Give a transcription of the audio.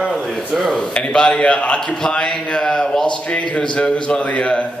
Early, it's early. Anybody occupying Wall Street? Who's one of the